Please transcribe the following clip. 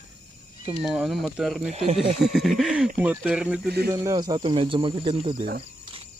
Ito mga ano, maternity din. Maternity din ang lawas. Ato medyo magaganda din.